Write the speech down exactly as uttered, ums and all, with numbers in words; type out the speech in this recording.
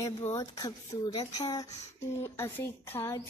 बहुत खूबसूरत है। असी खा।